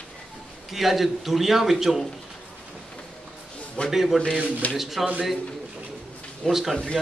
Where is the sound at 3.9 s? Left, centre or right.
Centre.